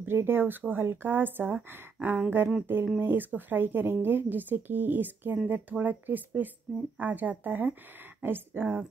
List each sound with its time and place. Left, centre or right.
0.0 s speech: right